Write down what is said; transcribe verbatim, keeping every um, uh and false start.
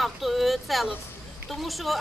То, е, Целокс. Тому що